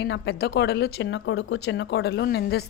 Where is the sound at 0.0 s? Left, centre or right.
Left.